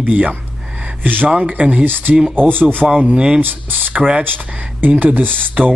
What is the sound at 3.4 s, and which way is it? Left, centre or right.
Speech, right.